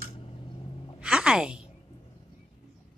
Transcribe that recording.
Hi.